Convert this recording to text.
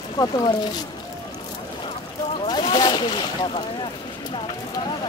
কত বড়?